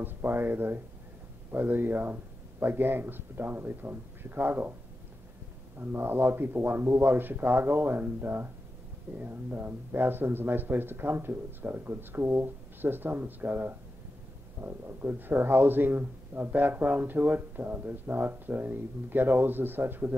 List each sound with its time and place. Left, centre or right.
0.0 s speech: right
5.8 s speech: right